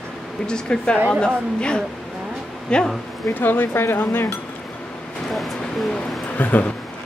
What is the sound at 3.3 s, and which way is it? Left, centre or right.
Speech, left.